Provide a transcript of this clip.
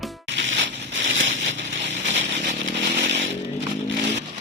(no speech)